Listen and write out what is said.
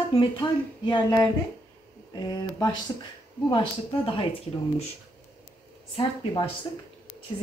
Metal yerlerde başlık bu başlıkla daha etkili olmuş. Sert bir başlık.